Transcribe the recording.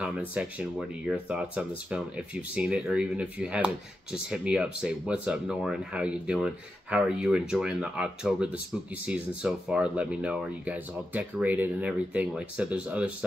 Comment section, what are your thoughts on this film? If you've seen it, or even if you haven't, just hit me up. Say, what's up, Norrin? How you doing? How are you enjoying the October, the spooky season so far? Let me know. Are you guys all decorated and everything? Like I said, there's other stuff.